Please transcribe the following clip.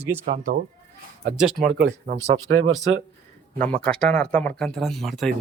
ಗೀಸ್ ಕಾಣ್ತಾವು. Adjust ಮಾಡ್ಕೊಳ್ಳಿ. ನಮ್ಮ subscribers ನಮ್ಮ ಕಷ್ಟನ ಅರ್ಥ ಮಾಡ್ಕೊಂತಾರೆ ಅಂತ ಮಾಡ್ತಾಯಿದ್ವಿ.